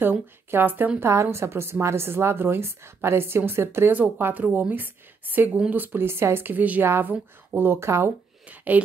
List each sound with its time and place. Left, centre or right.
0.0 s speech: right
1.0 s a woman's voice: right
4.2 s speech: right
6.5 s speech: right
6.8 s speech: right
8.5 s speech: right